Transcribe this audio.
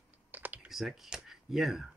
Exec. Yeah.